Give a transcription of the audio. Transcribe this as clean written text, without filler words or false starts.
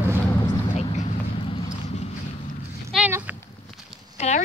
Näin on. Can I